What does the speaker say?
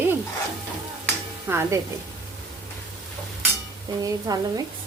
हां, देते. ते झालं मिक्स.